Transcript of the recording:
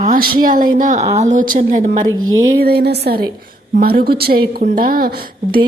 ఆశయాలైనా ఆలోచనలైనా మరి ఏదైనా సరే మరుగు చేయకుండా.